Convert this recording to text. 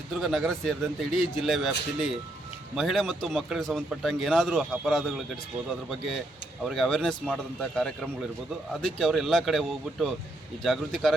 ಚಿತ್ರದುರ್ಗ ನಗರ ಸೇರಿದಂತೆ ಇಡೀ ಜಿಲ್ಲೆ ವ್ಯಾಪ್ತಿಯಲ್ಲಿ ಮಹಿಳೆ ಮತ್ತು ಮಕ್ಕಳಿಗೆ ಸಂಬಂಧಪಟ್ಟಂಗೆ ಏನಾದರೂ ಅಪರಾಧಗಳು ಘಟಿಸ್ಬೋದು, ಅದ್ರ ಬಗ್ಗೆ ಅವರಿಗೆ ಅವೇರ್ನೆಸ್ ಮಾಡಿದಂಥ ಕಾರ್ಯಕ್ರಮಗಳಿರ್ಬೋದು. ಅದಕ್ಕೆ ಅವರು ಎಲ್ಲ ಕಡೆ ಹೋಗ್ಬಿಟ್ಟು ಈ ಜಾಗೃತಿ ಕಾರ್ಯಕ್ರಮ.